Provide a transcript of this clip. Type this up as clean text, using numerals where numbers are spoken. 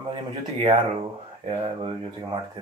ನಿಮ್ಮ ಜೊತೆಗೆ ಯಾರು ಯಾರು ಜೊತೆಗೆ ಮಾಡ್ತೀರಾ?